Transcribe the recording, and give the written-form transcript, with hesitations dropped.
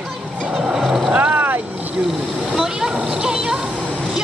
ああ、森は危険よ。